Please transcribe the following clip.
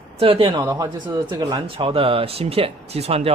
这个电脑的话，就是这个蓝桥的芯片击穿掉。